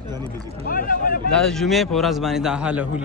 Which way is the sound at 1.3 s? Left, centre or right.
Centre.